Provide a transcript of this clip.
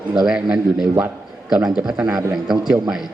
ละแวกนั้นอยู่ในวัดกำลังจะพัฒนาเป็นแหล่งท่องเที่ยวใหม่